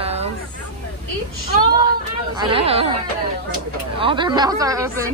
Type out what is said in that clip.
Each. I know. All their mouths are open.